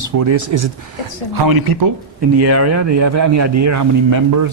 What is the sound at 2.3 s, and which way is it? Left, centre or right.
A man's voice, right.